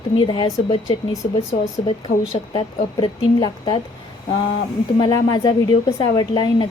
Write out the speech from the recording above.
तुम्ही दह्यासोबत, चटणीसोबत, सॉससोबत खाऊ शकतात, अप्रतिम लागतात. तुम्हाला माझा व्हिडिओ कसा आवडला हे.